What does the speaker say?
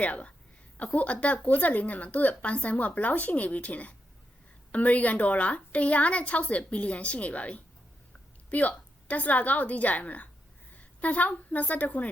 တာပါ။အခုအသက်64နှစ်မှာသူ့ရဲ့ပိုင်ဆိုင်မှုကဘယ်လောက်ရှိနေပြီထင်လဲ။အမေရိကန်ဒေါ်လာ160ဘီလီယံရှိနေပါပြီ။ပြီးတော့ Tesla ကားကိုသိကြရမလား။2021ခုနှစ်။